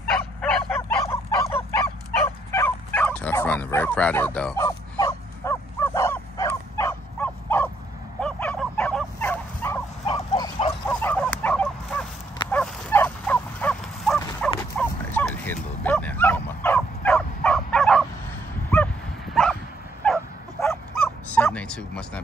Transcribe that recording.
Tough runner, very proud of the dog. All right, better hit a little bit now. Come on, ma. Sitting ain't too must not.